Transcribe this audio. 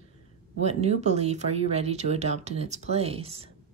What new belief are you ready to adopt in its place?